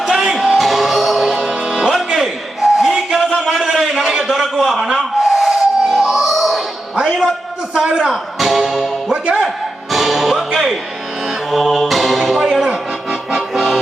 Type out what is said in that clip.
Okay, ಈ ಕೆಲಸ ಮಾಡಿದರೆ ನನಗೆ ದೊರಕುವ ಹಣ? 50,000. ಓಕೆ? ಓಕೆ. ಹಣ.